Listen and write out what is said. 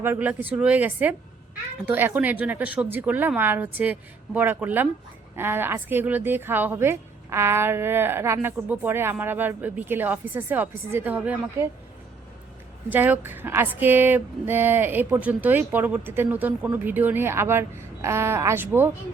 খাবারগুলো কিছু রয়ে গেছে, তো এখন এর জন্য একটা সবজি করলাম আর হচ্ছে বড়া করলাম। আর আজকে এগুলো দিয়ে খাওয়া হবে। আর রান্না করব পরে, আমার আবার বিকেলে অফিস আছে, অফিসে যেতে হবে আমাকে। যাই হোক, আজকে এই পর্যন্তই। পরবর্তীতে নতুন কোনো ভিডিও নিয়ে আবার আসবো।